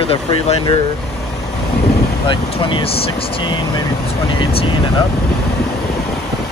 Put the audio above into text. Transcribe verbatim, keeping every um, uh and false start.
The Freightliner, like twenty sixteen, maybe twenty eighteen and up.